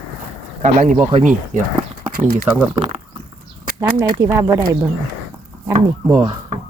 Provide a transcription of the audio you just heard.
ครับหลังนี้บ่ค่อยมีพี่น้องมีอยู่สองสามตัว หลังใดที่ว่าบ่ได้เบิ่งหลังนี้ บ่